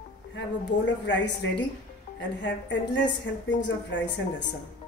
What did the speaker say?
Have a bowl of rice ready and have endless helpings of rice and rasam.